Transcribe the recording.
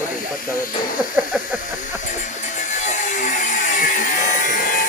(no speech)